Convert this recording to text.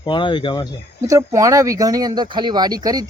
પોણા વીઘામાં છે. મિત્રો, પોણા વીઘાની અંદર ખાલી વાડી કરી.